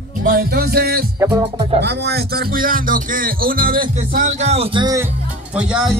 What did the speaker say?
Va, entonces ya podemos comenzar. Vamos a estar cuidando que una vez que salga usted, pues ya.